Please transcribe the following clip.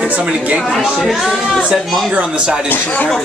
Somebody ganked my shit. It said Munger on the side and shit and everything.